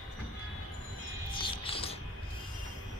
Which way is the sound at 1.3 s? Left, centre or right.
Centre.